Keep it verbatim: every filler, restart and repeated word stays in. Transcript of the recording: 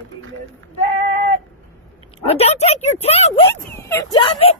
This bed. Well, don't take your towel with you, dummy.